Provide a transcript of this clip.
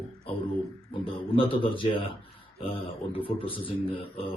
ಅವರು ಒಂದು ಉನ್ನತ ದರ್ಜೆಯ ಒಂದು ಫುಡ್ ಪ್ರೊಸೆಸಿಂಗ್.